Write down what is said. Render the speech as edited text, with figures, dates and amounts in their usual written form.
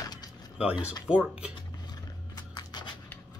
I'll use a fork.